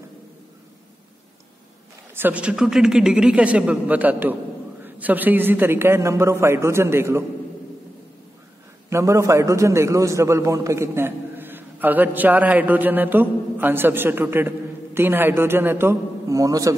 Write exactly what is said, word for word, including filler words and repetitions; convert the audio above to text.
Substituted की degree कैसे बताते हो? सबसे इजी तरीका है number of hydrogen देख लो, number of hydrogen देख लो इस डबल बॉन्ड पे कितने हैं। अगर चार हाइड्रोजन है तो अनसब्सटीट्यूटेड, तीन हाइड्रोजन है तो मोनो।